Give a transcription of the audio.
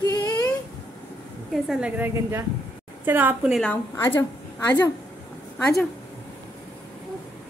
कैसा लग रहा है गंजा? चलो आपको नहीं लाऊं, आ जाओ आ जाओ आ जाओ।